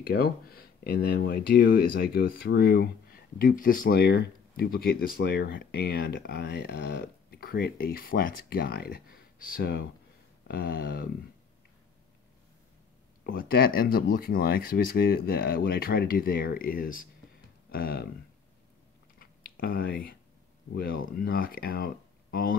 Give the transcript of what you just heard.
Go. And then what I do is I go through, dupe this layer, duplicate this layer, and I create a flat guide. So what that ends up looking like, so basically what I try to do there is I will knock out all